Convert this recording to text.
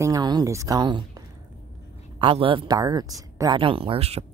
I owned is gone. I love birds, but I don't worship.